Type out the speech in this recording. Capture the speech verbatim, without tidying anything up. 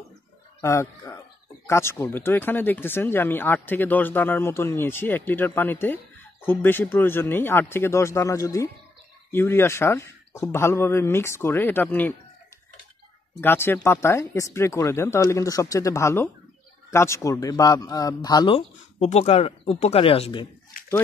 কাজ করবে। তো এখানে দেখতেছেন যে আমি আট থেকে দশ দানার মতো নিয়েছি। এক লিটার পানিতে খুব বেশি প্রয়োজন নেই, আট থেকে দশ দানা যদি ইউরিয়া সার খুব ভালোভাবে মিক্স করে এটা আপনি গাছের পাতায় স্প্রে করে দেন তাহলে কিন্তু সবচেয়ে ভালো কাজ করবে বা ভালো উপকার উপকারে আসবে। তো।